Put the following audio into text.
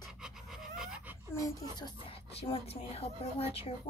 Mandy's so sad. She wants me to help her watch her.